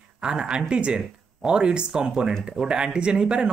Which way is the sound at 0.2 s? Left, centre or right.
Right.